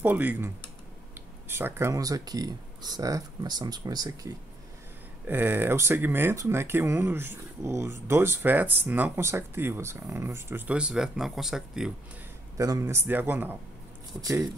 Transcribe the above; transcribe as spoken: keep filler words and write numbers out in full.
Polígono. Destacamos aqui, certo? Começamos com esse aqui. É, é o segmento, né, que une os, os dois vértices não consecutivos, une os, os dois vértices não consecutivos, denomina-se diagonal, ok?